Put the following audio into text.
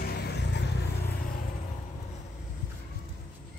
(no speech)